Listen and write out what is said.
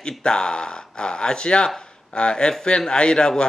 있다. 아시아 FNI라고.